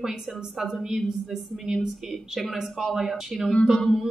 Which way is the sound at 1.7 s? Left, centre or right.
Centre.